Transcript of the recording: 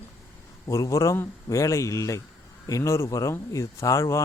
ஒரு புறம் வேலை இல்லை, இன்னொரு புறம் இது தாழ்வான.